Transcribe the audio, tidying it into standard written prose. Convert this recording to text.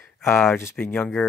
Just being younger.